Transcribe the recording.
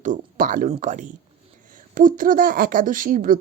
পালন করে। পুত্রদা একাদশীর ব্রত।